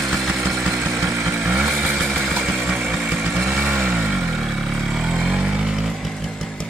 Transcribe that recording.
(no speech)